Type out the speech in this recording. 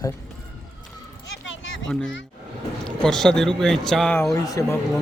થાય. અને પ્રસાદી રૂપે અહીં ચા હોય છે બાપુ.